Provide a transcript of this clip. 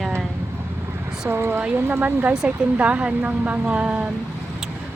Ayan. So, ayun naman guys ay tindahan ng mga